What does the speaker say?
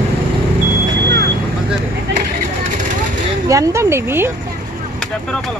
ఎంతండి ఇవి? 70 రూపాయలు.